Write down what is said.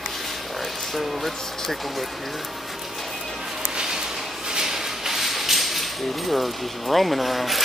Alright, so let's take a look here. Dude, we are just roaming around.